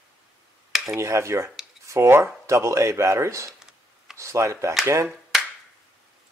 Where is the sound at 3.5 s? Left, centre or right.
Centre.